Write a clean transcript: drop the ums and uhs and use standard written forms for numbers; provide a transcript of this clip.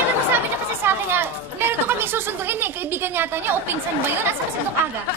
Alam mo, sabi niya kasi sa akin na meron daw kami susunduin eh. Kaibigan yata niya o pinsan ba yun? Asa ba si Doc Aga?